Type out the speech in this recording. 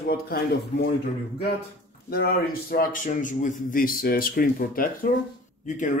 What kind of monitor you've got. There are instructions with this screen protector. You can